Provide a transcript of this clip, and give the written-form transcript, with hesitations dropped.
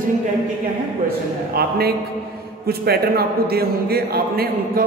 Type के क्या है क्वेश्चन है। आपने एक कुछ पैटर्न आपको दिए होंगे, आपने उनका।